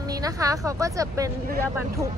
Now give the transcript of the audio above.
นี้นะคะเขาก็จะเป็นเรือบรรทุก